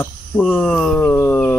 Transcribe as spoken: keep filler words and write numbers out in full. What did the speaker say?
Apa?